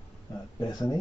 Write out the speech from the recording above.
Bethany.